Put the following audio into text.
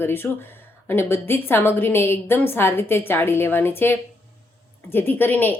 કરીશું અને બધી જ સામગ્રીને એકદમ સારી રીતે ચાળી લેવાની છે, જેથી કરીને.